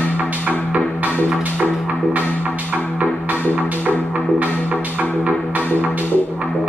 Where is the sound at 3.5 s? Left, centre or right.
Right.